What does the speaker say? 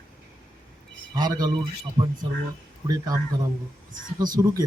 हार घालून आपण सर्व पुढे काम करावं, असं सगळं सुरू केलं.